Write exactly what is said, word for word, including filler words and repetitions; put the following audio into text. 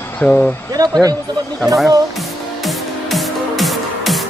So, yun. Sama kayo.